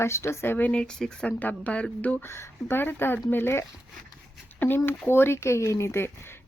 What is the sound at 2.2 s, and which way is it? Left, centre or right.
Speech, left.